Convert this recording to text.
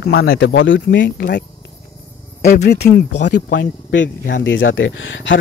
मानना है बॉलीवुड में लाइक एवरीथिंग बहुत ही पॉइंट पे ध्यान दिए जाते हैं। हर।